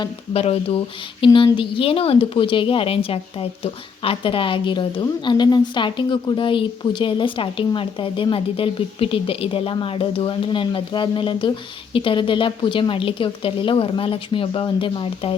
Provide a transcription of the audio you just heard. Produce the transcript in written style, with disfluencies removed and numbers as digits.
ಬರೋದು, ಇನ್ನೊಂದು ಏನೋ ಒಂದು ಪೂಜೆಗೆ ಅರೇಂಜ್ ಆಗ್ತಾಯಿತ್ತು, ಆ ಥರ ಆಗಿರೋದು. ಅಂದರೆ ನಾನು ಸ್ಟಾರ್ಟಿಂಗು ಕೂಡ ಈ ಪೂಜೆ ಎಲ್ಲ ಸ್ಟಾರ್ಟಿಂಗ್ ಮಾಡ್ತಾಯಿದ್ದೆ, ಮಧ್ಯದಲ್ಲಿ ಬಿಟ್ಬಿಟ್ಟಿದ್ದೆ ಇದೆಲ್ಲ ಮಾಡೋದು. ಅಂದರೆ ನಾನು ಮದುವೆ ಆದಮೇಲಂತೂ ಈ ಥರದ್ದೆಲ್ಲ ಪೂಜೆ ಮಾಡಲಿಕ್ಕೆ ಹೋಗ್ತಾ ಇರಲಿಲ್ಲ, ವರಮಹಾಲಕ್ಷ್ಮಿ ಹಬ್ಬ ಒಂದೇ ಮಾಡ್ತಾಯಿದ್ದೆ.